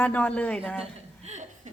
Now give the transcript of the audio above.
นอนเลยนะ